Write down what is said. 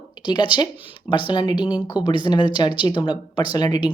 ঠিক আছে? Personal reading খুব রিজনেবল চার্জে তোমরা পার্সোনাল রিডিং।